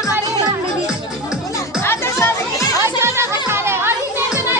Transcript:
Ate, sabi. Ay, kasali. Ay,